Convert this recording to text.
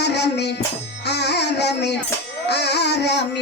আমি আর আমি আর আমি।